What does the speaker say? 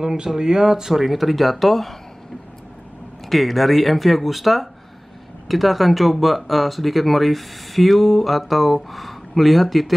Teman-teman bisa lihat, sorry ini tadi jatuh. Oke, dari MV Agusta kita akan coba sedikit mereview atau melihat detail.